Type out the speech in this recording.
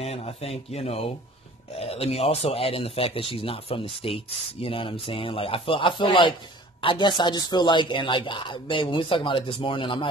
I think, you know, let me also add in the fact that she's not from the States. You know what I'm saying? Like, I feel like, I guess I just feel like, and like, babe, when we were talking about it this morning, I might